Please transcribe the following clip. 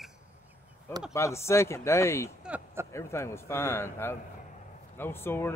Well, by the second day, everything was fine. No soreness.